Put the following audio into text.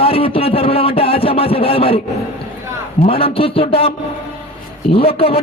భారీ ఎత్తున జరగడం అంటే ఆషామాష కాదు. మరి మనం చూస్తుంటాం ఈ యొక్క.